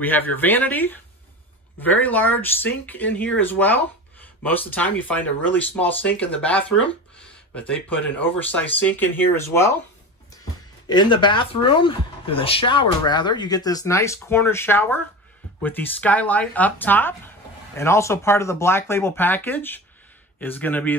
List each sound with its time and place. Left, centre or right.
0.0 s speech: centre